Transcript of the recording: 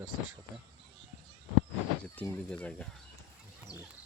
রাস্তার সাথে। এই যে 3 বিঘা জায়গা।